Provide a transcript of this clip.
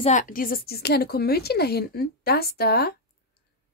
Dieses kleine Komödchen da hinten, das da,